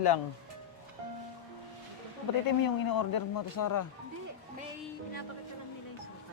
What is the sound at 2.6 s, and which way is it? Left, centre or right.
Speech, left.